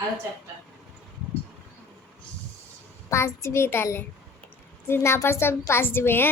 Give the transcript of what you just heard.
আরো চারটা। 5 দিবি তাহলে, যদি না পারছ 5 দিবে। হ্যাঁ।